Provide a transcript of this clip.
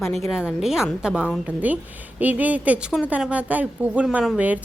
పనికిరాదండి, అంత బాగుంటుంది. ఇది తెచ్చుకున్న తర్వాత ఈ పువ్వులు మనం వేరు.